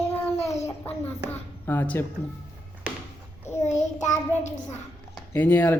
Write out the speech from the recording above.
చెప్పన్నా సార్? చెప్పు. ఇగో ఈ టాబ్లెట్లు సార్. ఏం చేయాలి?